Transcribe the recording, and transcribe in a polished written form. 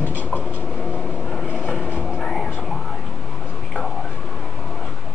I asked why was because.